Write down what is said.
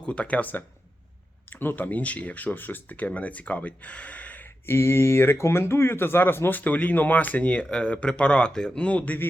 Таке все. Ну, там інші, якщо щось таке мене цікавить. І рекомендую то зараз носити олійно-масляні препарати. Ну, дивіться.